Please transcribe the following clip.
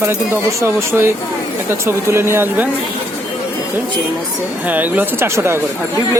আপনারা কিন্তু অবশ্যই অবশ্যই একটা ছবি তুলে নিয়ে আসবেন। চেন আছে। হ্যাঁ, এগুলো হচ্ছে 400 টাকা করে।